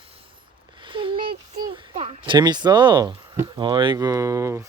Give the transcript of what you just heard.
재밌다. 재밌어? 어이구.